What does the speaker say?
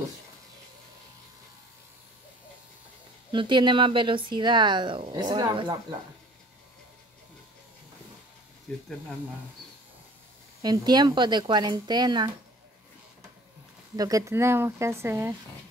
No tiene más velocidad o Esa es la. Sí, esta es la más. En tiempos de cuarentena, lo que tenemos que hacer.